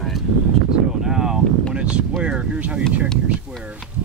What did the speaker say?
So now, when it's square, here's how you check your square.